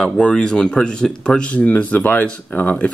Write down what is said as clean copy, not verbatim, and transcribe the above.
Worries when purchasing this device. If